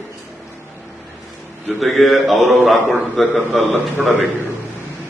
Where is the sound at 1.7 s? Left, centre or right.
Centre.